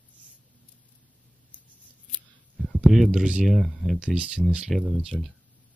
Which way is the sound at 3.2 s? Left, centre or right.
Right.